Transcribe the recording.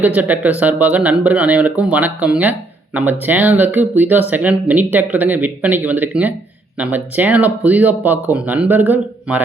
Agriculture tractor சார்பாக நண்பர்கள் அனைவருக்கும் வணக்கம்ங்க. நம்ம சேனலுக்கு புதிதாக second mini tractor தாங்க விற்பனைக்கு வந்திருக்குங்க. நம்ம சேனலை புதிதாக பார்க்கும் நண்பர்கள்.